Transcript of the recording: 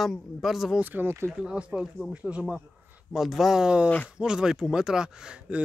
Bardzo wąska, no tutaj ten asfalt, no myślę, że ma 2, może 2,5 metra.